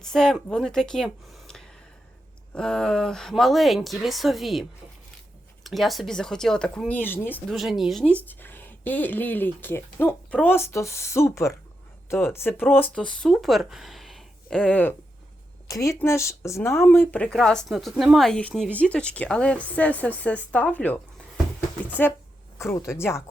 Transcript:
Це вони такі маленькі, лісові. Я собі захотіла таку ніжність, дуже ніжність. І лілійки. Ну, просто супер. То це просто супер. Квітнеш з нами прекрасно. Тут немає їхньої візиточки, але я все-все-все ставлю. І це круто. Дякую.